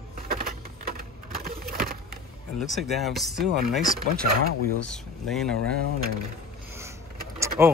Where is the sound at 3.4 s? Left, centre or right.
Right.